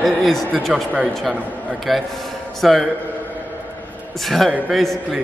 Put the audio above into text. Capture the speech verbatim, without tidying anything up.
It is the Josh Berry channel, okay? So, so basically,